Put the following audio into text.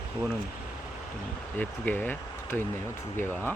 이거는 좀 예쁘게 붙어 있네요. 두 개가.